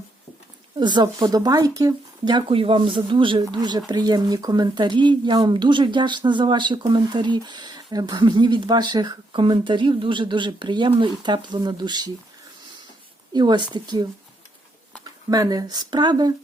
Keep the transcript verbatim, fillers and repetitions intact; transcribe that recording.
за вподобайки. Дякую вам за дуже-дуже приємні коментарі. Я вам дуже вдячна за ваші коментарі, бо мені від ваших коментарів дуже-дуже приємно і тепло на душі. І ось такі в мене справи.